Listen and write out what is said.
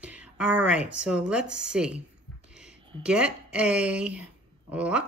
All right, so let's see. Get a luck.